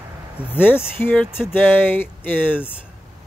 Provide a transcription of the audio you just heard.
This here today is